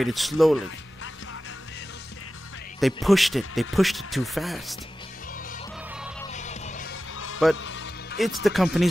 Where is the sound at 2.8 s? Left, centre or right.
Centre.